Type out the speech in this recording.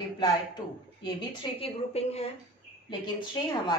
Multiply 2, ये भी 3 की ग्रुपिंग है, लेकिन 3 हमारा।